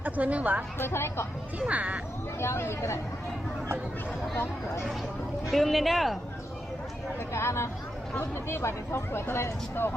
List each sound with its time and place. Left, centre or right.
0.0 s a woman's voice: right
0.8 s speech: left
1.5 s a woman's voice: right
2.4 s speech: left
5.5 s speech: centre
7.3 s speech: left